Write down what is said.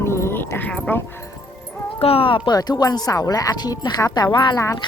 นี้นะคะ ก็เปิดทุกวันเสาร์และอาทิตย์นะคะ แต่ว่าร้าน